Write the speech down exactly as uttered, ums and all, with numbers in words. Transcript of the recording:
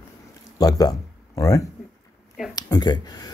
Like that, all right? Yep. Okay.